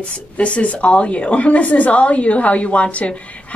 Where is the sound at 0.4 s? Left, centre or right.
Left.